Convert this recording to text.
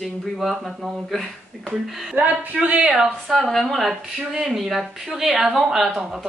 J'ai une bouilloire maintenant donc c'est cool. La purée, alors ça vraiment la purée, mais la purée avant. Alors attends.